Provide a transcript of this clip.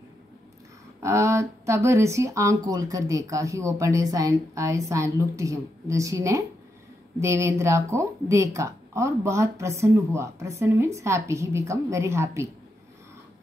तब ऋषि आंख खोलकर देखा। He opened his eyes and looked him. ऋषि ने देवेंद्रा को देखा और बहुत प्रसन्न हुआ। प्रसन्न means happy. He become very happy.